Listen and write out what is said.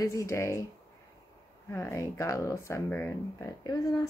Busy day. I got a little sunburn, but it was an awesome.